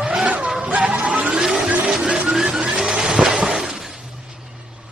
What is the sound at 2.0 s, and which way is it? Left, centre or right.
Music, right.